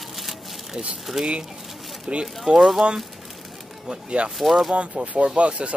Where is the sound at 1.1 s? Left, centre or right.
Centre.